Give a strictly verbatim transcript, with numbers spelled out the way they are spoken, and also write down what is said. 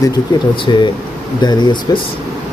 ঢুকি, এটা হচ্ছে ডাইনিং স্পেস।